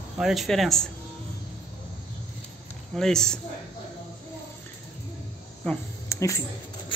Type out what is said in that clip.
Olha a diferença. Olha isso. Bom, enfim.